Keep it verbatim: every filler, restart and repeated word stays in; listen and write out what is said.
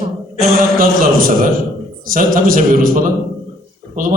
Hemen atladılar bu sefer. Sen tabii seviyoruz falan. O zaman.